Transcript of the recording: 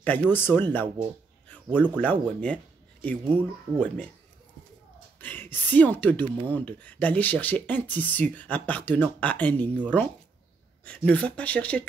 Ka yo sola wo, wolo kula weme, e wulu weme. Si on te demande d'aller chercher un tissu appartenant à un ignorant, ne va pas chercher.